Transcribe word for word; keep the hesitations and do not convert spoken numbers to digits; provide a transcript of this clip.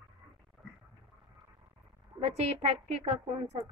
बच्चे, ये फैक्ट्री का कौन सा?